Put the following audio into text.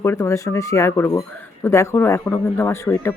করে তোমাদের সঙ্গে শেয়ার করব। তো দেখো এখনও কিন্তু আমার শরীরটা।